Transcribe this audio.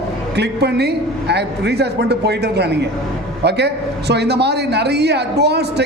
Click பண்ணி recharge பண்ணிட்டு போயிட்டு இருக்கலாம் நீங்கள். ஓகே, ஸோ இந்த மாதிரி நிறைய அட்வான்ஸ்.